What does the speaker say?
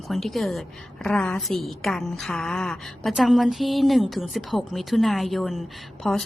คนที่เกิดราศีกันย์ค่ะ ประจำวันที่ 1-16 มิถุนายน พ.